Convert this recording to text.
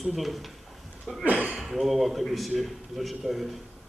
Суду. Голова комісії зачитає.